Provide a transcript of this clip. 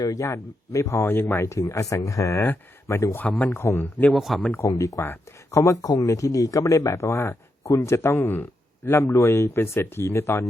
ญาติไม่พอยังหมายถึงอสังหา หมายถึงความมั่นคง เรียกว่าความมั่นคงดีกว่าคำว่าคงในที่นี้ก็ไม่ได้แบบว่า คุณจะต้องร่ำรวยเป็นเศรษฐีในตอน